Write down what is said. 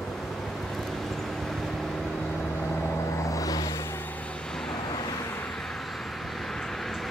(no speech)